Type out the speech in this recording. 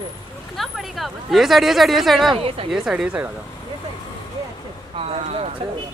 रुकना पड़ेगा। ये साइड, ये साइड, ये साइड मैम, ये साइड, ये साइड आ जाओ। हाँ।